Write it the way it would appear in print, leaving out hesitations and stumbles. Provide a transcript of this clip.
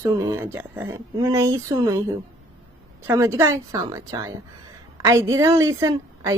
सुना जाता है, मैं नहीं सुनी हूँ, समझ गए? Samachaya. I didn't listen, I